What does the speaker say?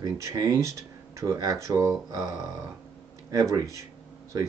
Been changed to actual average. So.